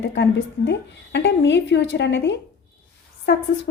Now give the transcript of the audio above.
కనిపిస్తుంది. అంటే మీ ఫ్యూచర్ అనేది సక్సెస్ఫుల్.